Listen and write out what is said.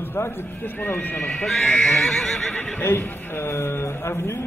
Obstacle. Et puis qu'est-ce qu'on a aussi un obstacle? On a quand même 8 Avenue.